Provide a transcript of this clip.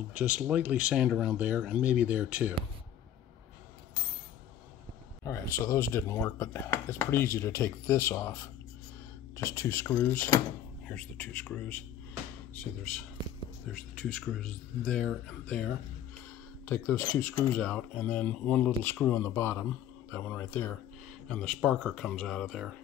Just lightly sand around there and maybe there too. All right, so those didn't work, but it's pretty easy to take this off. Just two screws. Here's the two screws. See, there's the two screws there and there. Take those two screws out, and then one little screw on the bottom, that one right there, and the sparker comes out of there.